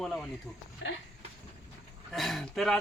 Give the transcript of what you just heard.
बोलावा नाही तू. तर आज.